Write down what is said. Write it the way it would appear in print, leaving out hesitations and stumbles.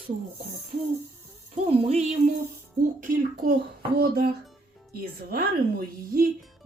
Рисову крупу помиємо у кількох водах і зваримо її.